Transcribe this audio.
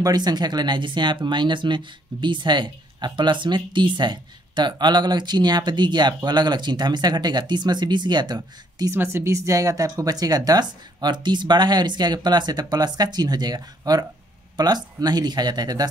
बड़ी संख्या का लेना है, जैसे यहाँ पे माइनस में 20 है और प्लस में 30 है, तो अलग अलग चिन्ह यहाँ पे दी गया आपको, अलग अलग चिन्ह, तो हमेशा घटेगा। 30 में से 20 गया तो 30 में से 20 जाएगा तो आपको बचेगा 10, और 30 बड़ा है और इसके आगे प्लस है तो प्लस का चिन्ह हो जाएगा और प्लस नहीं लिखा जाता है, तो 10।